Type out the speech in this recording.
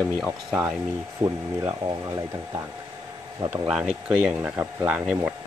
มีออกไซด์มีฝุ่นมีละอองอะไรต่างๆ เราต้องล้างให้เกลี้ยงนะครับ ล้างให้หมด